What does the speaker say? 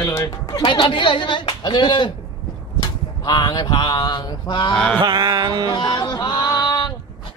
เลย ไปตอนนี้เลยใช่ไหม อันนี้เลย พางไงพาง พาง พาง พาง